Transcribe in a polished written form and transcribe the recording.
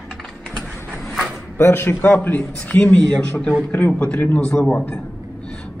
Перші каплі з хімії, якщо ти відкрив, потрібно зливати.